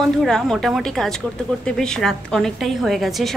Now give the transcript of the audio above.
বন্ধুরা, মোটামুটি কাজ করতে করতে বেশ রাত অনেকটাই হয়ে গেছে।